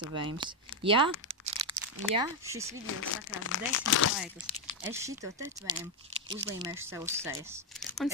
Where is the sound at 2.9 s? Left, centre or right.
Left.